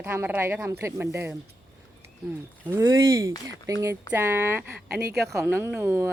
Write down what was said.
ทำอะไรก็ทำคลิปเหมือนเดิม เฮ้ย เป็นไงจ๊ะ อันนี้ก็ของน้องหนู